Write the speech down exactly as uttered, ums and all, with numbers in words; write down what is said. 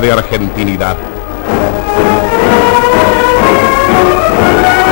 De argentinidad.